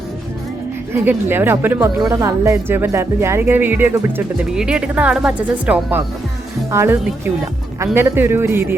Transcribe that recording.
കണ്ടില്ലേ, അവരപ്പനും മക്കളൂടെ നല്ല എൻജോയ്മെന്റ് ആയിരുന്നു. ഞാനിങ്ങനെ വീഡിയോ ഒക്കെ പിടിച്ചോണ്ടിരുന്നത്. വീഡിയോ എടുക്കുന്ന കാണുമ്പോൾ അച്ഛൻ സ്റ്റോപ്പാക്കും, ആള് നിൽക്കൂല, അങ്ങനത്തെ ഒരു രീതി.